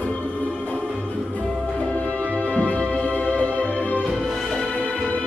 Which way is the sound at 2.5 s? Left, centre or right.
Left.